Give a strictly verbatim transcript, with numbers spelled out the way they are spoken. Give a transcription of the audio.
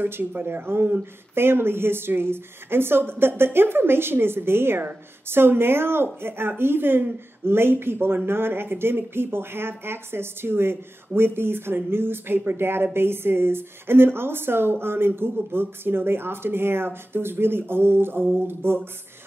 Searching for their own family histories. And so the, the information is there. So now uh, even lay people or non-academic people have access to it with these kind of newspaper databases. And then also um, in Google Books, you know, they often have those really old, old books.